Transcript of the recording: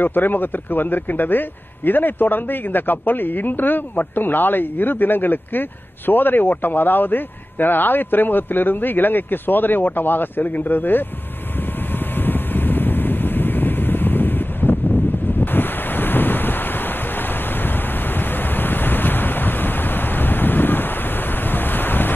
துறைமுகத்திற்கு வந்திருக்கின்றது. இதனைத் தொடர்ந்து இந்த கப்பல் இன்று மற்றும் நாளை இரு தினங்களுக்கு சோதனை ஓட்டம், அதாவது நாகை துறைமுகத்திலிருந்து இலங்கைக்கு சோதனை ஓட்டமாக செல்கின்றது.